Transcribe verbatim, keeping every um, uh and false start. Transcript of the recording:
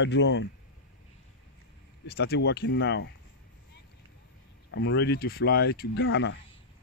Drone. It started working now. I'm ready to fly to Ghana.